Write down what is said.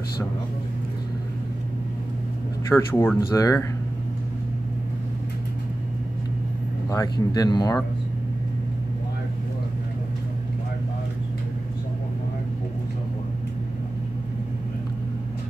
Some church wardens there. Viking Denmark.